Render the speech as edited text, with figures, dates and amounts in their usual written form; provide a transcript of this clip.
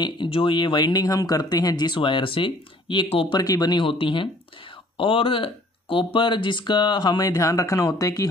जो ये वाइंडिंग हम करते हैं जिस वायर से, ये कॉपर की बनी होती हैं और कॉपर जिसका हमें ध्यान रखना होता है कि।